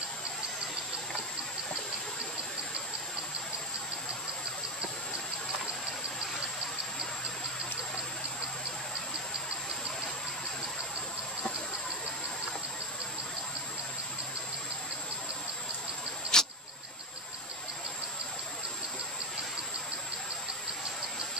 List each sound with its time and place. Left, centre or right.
16.3 s vehicle: centre